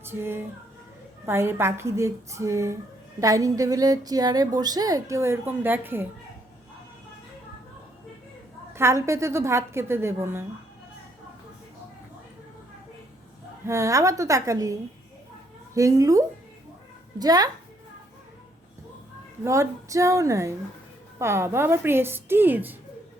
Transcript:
বাইরে পাখি দেখছে, ডাইনিং টেবিলের চেয়ারে বসে কেউ এরকম দেখে? থাল পেতে তো ভাত খেতে দেব না। হ্যাঁ, আবার তো তাকালি। হেংলু যা, লজ্জাও নাই বাবা, আবার প্রেস্টিজ।